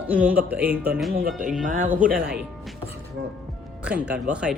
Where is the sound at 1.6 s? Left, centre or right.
Right.